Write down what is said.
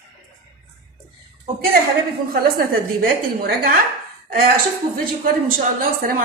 وبكده يا حبايبي نكون خلصنا تدريبات المراجعة. اشوفكم في فيديو قادم ان شاء الله، والسلام.